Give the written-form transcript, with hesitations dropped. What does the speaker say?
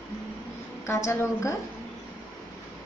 কাঁচা লঙ্কা।